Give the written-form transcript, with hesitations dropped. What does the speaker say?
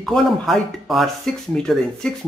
Column height are 6 meter and 6